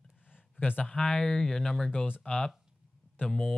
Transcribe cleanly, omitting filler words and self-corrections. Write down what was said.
Because the higher your number goes up, the more